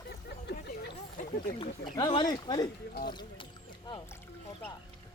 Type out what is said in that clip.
വലി വലി. Oh, hold that.